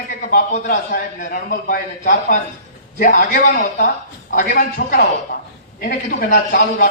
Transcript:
કે બાપોદરા સાહેબ ને રણમલભાઈ ને ચાર પાંચ જે આગેવાનો હતા, આગેવાન છોકરાઓ હતા, એને કીધું કે ના, ચાલુ રાખ.